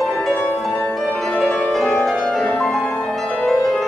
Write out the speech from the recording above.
(no speech)